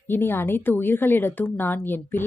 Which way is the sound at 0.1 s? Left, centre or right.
Left.